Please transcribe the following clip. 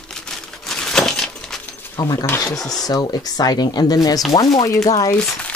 Oh my gosh, this is so exciting. And then there's one more, you guys.